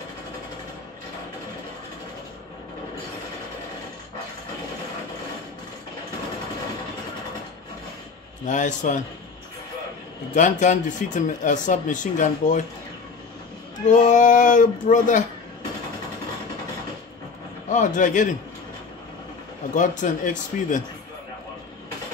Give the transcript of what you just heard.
Nice one. The gun can't defeat a submachine gun, boy. Oh, brother. Oh, did I get him? I got an XP then.